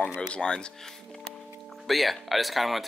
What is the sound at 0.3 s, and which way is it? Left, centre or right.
Speech, left.